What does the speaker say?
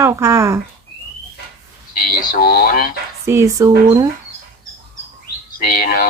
ค่ะ 40 40 41